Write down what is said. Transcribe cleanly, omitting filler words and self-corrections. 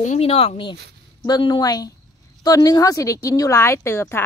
งพี่น้องนี่ เบิ่งหน่วย ต้นหนึ่งเฮาสิได้กินอยู่หลายเติบ ถ้า